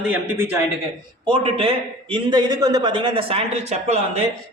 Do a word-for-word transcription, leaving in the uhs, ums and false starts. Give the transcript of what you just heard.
MTB ஜாயிண்ட்டுக்கு போட்டுட்டு இந்த இதுக்கு வந்து பார்த்தீங்கன்னா இந்த சாண்டில் செப்பலை வந்து.